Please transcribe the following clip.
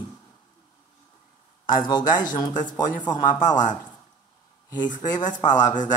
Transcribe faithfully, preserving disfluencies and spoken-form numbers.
As vogais juntas podem formar palavras. Reescreva as palavras da